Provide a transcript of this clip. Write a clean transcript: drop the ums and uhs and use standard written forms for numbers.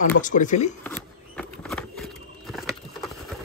Unbox করে ফেলি।